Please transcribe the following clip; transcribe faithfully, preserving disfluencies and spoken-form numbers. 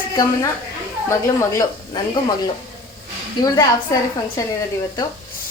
ಚಿಕ್ಕಮ್ಮನ ಮಗಳು ಮಗಳು ನನಗೂ ಮಗಳು. ಇವಳದೇ ಹಾಫ್ ಸ್ಯಾರಿ ಫಂಕ್ಷನ್ ಇರೋದು ಇವತ್ತು.